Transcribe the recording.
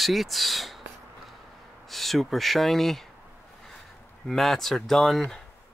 Seats, super shiny. Mats are done.